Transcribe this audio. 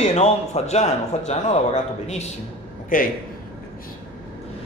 E non Faggiano. Faggiano ha lavorato benissimo, ok?